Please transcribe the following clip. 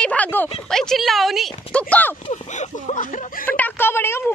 भागो, ओए चिल्लाओ नहीं। कुक्कू पटाखा पड़ेगा।